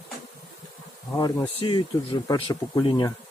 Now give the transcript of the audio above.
Гарно сіють, тут вже перше покоління.